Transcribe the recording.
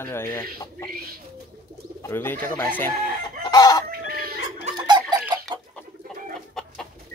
Rồi review cho các bạn xem.